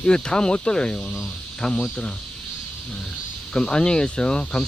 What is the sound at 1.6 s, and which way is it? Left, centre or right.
Speech, centre.